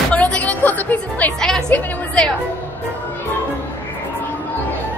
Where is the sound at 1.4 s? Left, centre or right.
Centre.